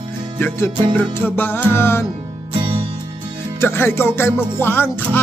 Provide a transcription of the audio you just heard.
อยากจะเป็นรัฐบาล จะให้ก้าวไกลมาขวางทาง